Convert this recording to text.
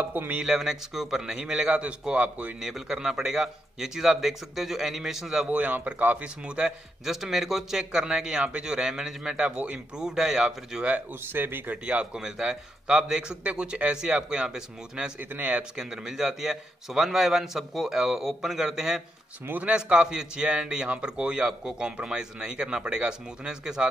आपको Mi 11X के ऊपर नहीं मिलेगा, तो इसको आपको इनेबल करना पड़ेगा। ये चीज़ आप देख सकते हो, जो एनिमेशन है वो यहाँ पर काफ़ी स्मूथ है। जस्ट मेरे को चेक करना है कि यहाँ पे जो रैम मैनेजमेंट है वो इम्प्रूव्ड है या फिर जो है उससे भी घटिया आपको मिलता है। तो आप देख सकते हो कुछ ऐसी आपको यहाँ पे स्मूथनेस इतने ऐप्स के अंदर मिल जाती है। सो one by one सबको ओपन करते हैं। स्मूथनेस काफ़ी अच्छी है एंड यहाँ पर कोई आपको कॉम्प्रोमाइज़ नहीं करना पड़ेगा स्मूथनेस के साथ।